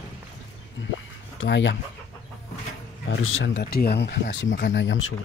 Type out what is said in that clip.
Itu ayam. Barusan tadi yang ngasih makan ayam sore.